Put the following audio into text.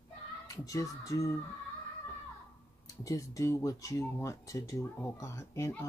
Just do what you want to do, oh God, in